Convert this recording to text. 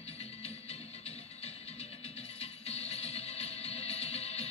(no speech)